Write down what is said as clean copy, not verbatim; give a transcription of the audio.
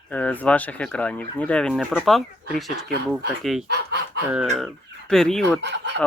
з ваших екранів. Ніде він не пропав, трішечки був такий період.